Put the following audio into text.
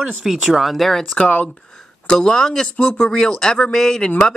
Bonus feature on there. It's called The Longest Blooper Reel Ever Made in Muppet.